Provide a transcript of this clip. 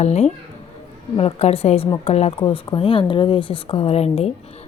ములక్కాడ సైజు ముక్కల్లా కోసుకొని అందులో వేసేసుకోవాలండి.